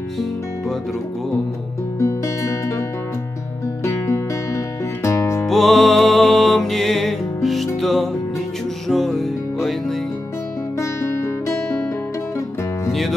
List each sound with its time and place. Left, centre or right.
2.0 s music: left
5.0 s music: left
5.5 s music: centre
10.8 s music: left